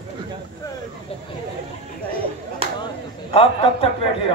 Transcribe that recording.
आप कब तक बैठे?